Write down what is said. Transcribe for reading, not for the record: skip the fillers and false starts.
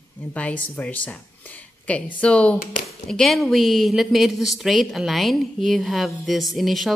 and vice versa. Okay, so again, let me illustrate a line. You have this initial